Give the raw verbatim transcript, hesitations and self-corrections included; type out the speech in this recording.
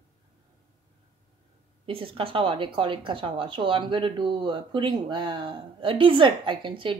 This is cassava, they call it cassava. So I'm going to do uh, pudding, uh, a dessert, I can say.